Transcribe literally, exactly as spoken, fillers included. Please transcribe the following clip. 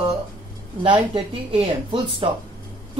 nine thirty A M full stop.